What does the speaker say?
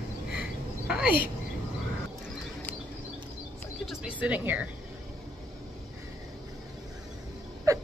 Hi. So I could just be sitting here.